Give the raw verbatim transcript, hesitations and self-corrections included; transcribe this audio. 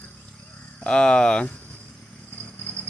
Uh,